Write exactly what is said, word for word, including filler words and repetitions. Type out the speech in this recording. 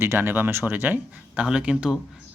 ডানে বামে সরে যায়, তাহলে কিন্তু।